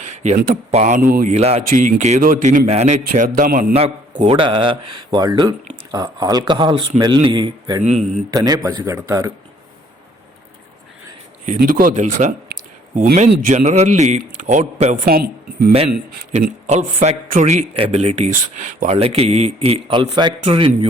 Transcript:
ఎంత పాను, ఇలాచి, ఇంకేదో తిని మేనేజ్ చేద్దామన్నా కూడా వాళ్ళు ఆ ఆల్కహాల్ స్మెల్ని వెంటనే పసిగడతారు. ఎందుకో తెలుసా? Women generally outperform men in olfactory abilities. వాళ్ళకి ఈ ఆల్ఫాక్టరీ.